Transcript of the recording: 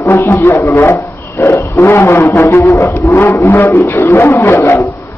ڪوشش اها ڪندو آهي ته اهو ماڻهو پهچي اهو نه هوندو آهي ڳالهه.